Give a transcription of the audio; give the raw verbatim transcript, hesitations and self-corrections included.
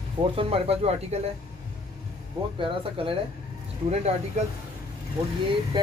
Fourth one हमारे पास जो article है बहुत प्यारा सा कलर है, स्टूडेंट आर्टिकल, और ये।